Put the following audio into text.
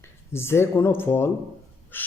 যে কোনো ফল।